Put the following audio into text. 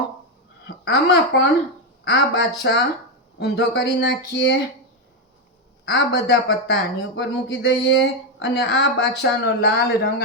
આમાં પણ આ બાદશાહ ઊંધો કરી નાખીએ, આ બધા પત્તા આની ઉપર મૂકી દઈએ અને આ બાદશાહનો લાલ રંગ.